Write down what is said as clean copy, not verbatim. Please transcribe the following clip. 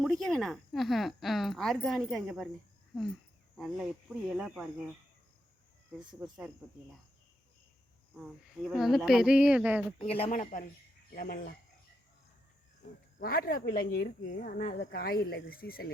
முடிக்க வேணாம். ஆர்கானிக்காக இங்கே பாருங்க. நல்லா எப்படி இலை பாருங்க, பெருசு பெருசாக இருக்குது பார்த்தீங்களா? இங்கே பாருங்க. வந்து பெரிய இலை இருக்கு. இங்கே லெமனை பாருங்க, லெமன்லாம். வாட்டர் ஆப்பிள் அங்கே இருக்குது, ஆனால் அதில் காய் இல்லை, இது சீசன்.